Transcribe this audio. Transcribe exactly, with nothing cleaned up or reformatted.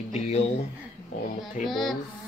Deal on the tables.